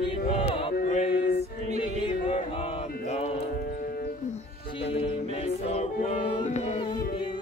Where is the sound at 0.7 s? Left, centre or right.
Left.